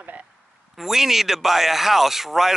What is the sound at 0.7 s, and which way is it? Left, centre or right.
Speech, centre.